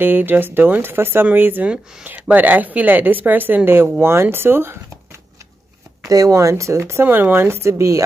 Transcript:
They just don't for some reason. But I feel like this person, they want to. Someone wants to be